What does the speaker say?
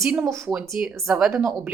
Пенсійному фонді заведено обліковий.